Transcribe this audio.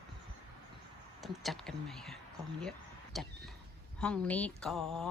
ต้องจัดกันใหม่ค่ะ ของเยอะจัด ห้องนี้ก่อ